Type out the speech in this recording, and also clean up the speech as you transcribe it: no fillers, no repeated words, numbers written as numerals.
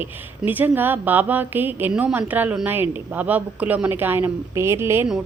నిజంగా బాబాకి ఎన్నో మంత్రాలు ఉన్నాయండి. బాబా బుక్లో మనకి ఆయన పేర్లే.